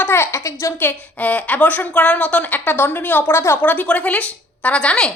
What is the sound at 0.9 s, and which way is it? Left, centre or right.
A woman's voice, left.